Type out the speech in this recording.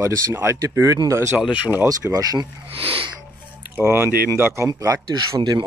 Weil das sind alte Böden, da ist ja alles schon rausgewaschen. Und eben da kommt praktisch von dem